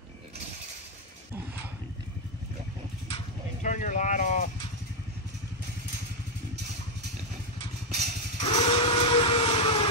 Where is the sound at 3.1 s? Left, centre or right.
Left.